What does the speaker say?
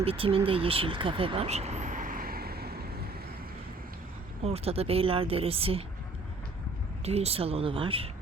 Bitiminde yeşil kafe var. Ortada Beylerderesi düğün salonu var.